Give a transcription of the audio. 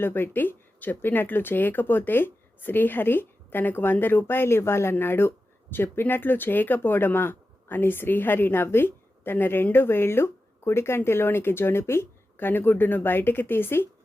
పెట్టి చెప్పినట్లు చేయకపోతే శ్రీహరి తనకు 100 రూపాయలు ఇవ్వాలన్నాడు. చెప్పినట్లు చేయకపోవడమా అని శ్రీహరి నవ్వి తన రెండు వేళ్లు కుడికంటిలోనికి జొనిపి కనుగుడ్డును బయటికి తీసి.